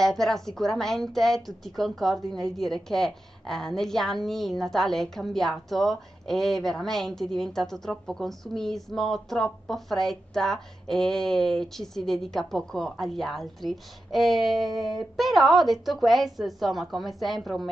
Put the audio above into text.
Però sicuramente tutti concordi nel dire che negli anni il Natale è cambiato e veramente è diventato troppo consumismo, troppo fretta e ci si dedica poco agli altri. Però detto questo, insomma, come sempre un